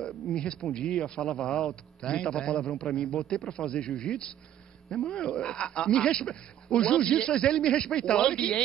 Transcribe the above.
me respondia, falava alto, gritava palavrão pra mim. Botei pra fazer jiu-jitsu. Meu irmão, o jiu-jitsu fez ele me respeitar.